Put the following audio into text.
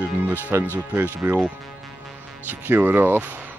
And this fence appears to be all secured off.